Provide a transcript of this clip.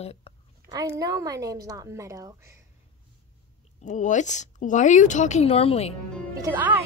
I know my name's not Meadow. What? Why are you talking normally? Because I